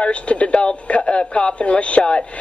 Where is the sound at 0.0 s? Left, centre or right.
Left.